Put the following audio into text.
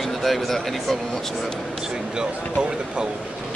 The day without any problem whatsoever. So you can go over the pole.